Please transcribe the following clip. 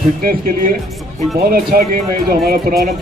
Fitness के लिए एक बहुत अच्छा गेम है जो हमारा पुराना।